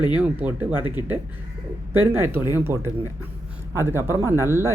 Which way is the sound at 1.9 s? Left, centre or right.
Centre.